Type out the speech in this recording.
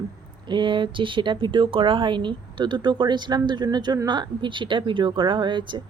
হচ্ছে সেটা ভিডিও করা হয়নি। তো দুটো করেছিলাম দুজনের জন্য, সেটা ভিডিও করা হয়েছে।